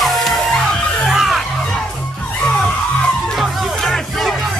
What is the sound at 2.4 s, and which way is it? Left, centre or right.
Music, centre.